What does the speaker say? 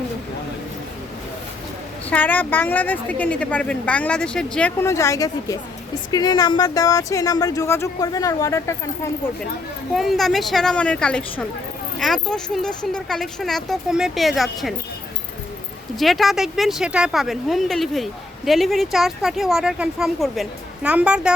সারা বাংলাদেশ থেকে নিতে পারবেন, বাংলাদেশের যে কোনো জায়গা থেকে। স্ক্রিনে নাম্বার দেওয়া আছে, এই নাম্বারে যোগাযোগ করবেন আর অর্ডারটা কনফার্ম করবেন। কম দামে সেরা মানের কালেকশন, এত সুন্দর সুন্দর কালেকশন এত কমে পেয়ে যাচ্ছেন। যেটা দেখবেন সেটাই পাবেন। Home delivery, delivery charge পাঠিয়ে অর্ডার কনফার্ম করবেন। নাম্বার দেওয়া।